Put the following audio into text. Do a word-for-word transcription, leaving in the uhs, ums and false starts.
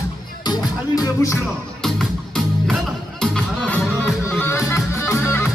وحليم يا بشرى. يلا.